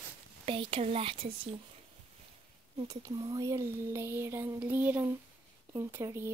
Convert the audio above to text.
Beter laten zien. Met het mooie leren interieur.